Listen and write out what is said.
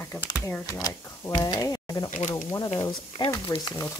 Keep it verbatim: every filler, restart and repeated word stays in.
Of air dry clay. I'm gonna order one of those every single time.